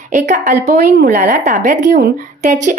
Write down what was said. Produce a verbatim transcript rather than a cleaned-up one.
एका अल्पवयीन मुलाला ताब्यात घेऊन त्याची.